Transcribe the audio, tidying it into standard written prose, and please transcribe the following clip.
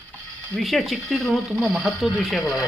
ವಿಷಯ ಚಿಕ್ಕದಿದ್ರೂ ತುಂಬ ಮಹತ್ವದ ವಿಷಯಗಳು.